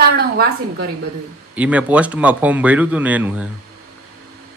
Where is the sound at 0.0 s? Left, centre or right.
Right.